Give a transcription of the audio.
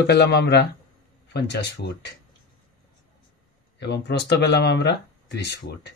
পেলাম আমরা 50 ফুট এবং প্রস্থ পেলাম আমরা 30 ফুট।